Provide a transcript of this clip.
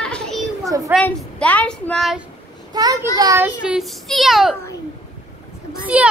So friends, that's much. Thank you guys. To see you. See you.